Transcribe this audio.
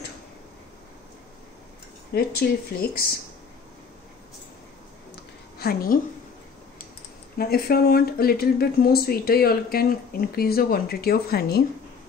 Red chili flakes, honey. Now if you want a little bit more sweeter, you all can increase the quantity of honey.